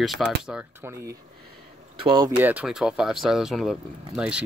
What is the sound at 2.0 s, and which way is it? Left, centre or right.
Speech, centre.